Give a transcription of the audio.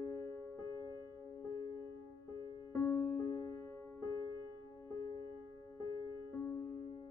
(no speech)